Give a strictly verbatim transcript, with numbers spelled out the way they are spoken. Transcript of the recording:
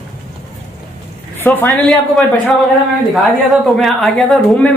So finally आपको भाई बछड़ा वगैरह मैंने दिखा दिया था, तो मैं आ गया था रूम में।